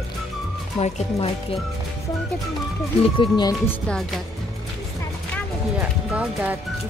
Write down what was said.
Market, market. Market, market. Likod niyan is dagat. Yeah, dagat.